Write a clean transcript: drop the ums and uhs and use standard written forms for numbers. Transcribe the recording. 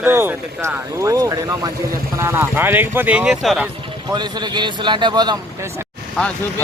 తిక్క, మంచిగా అడిగినావు, మంచిగా చెప్తున్నానా? లేకపోతే ఏం చేస్తారా? పోలీసులు గిలీసులు అంటే పోదాం స్టేషన్. చూపి.